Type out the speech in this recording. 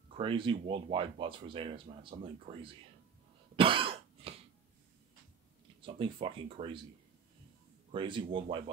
Crazy worldwide buzz for Zsadist, man. Something crazy. Something fucking crazy. Crazy worldwide buzz.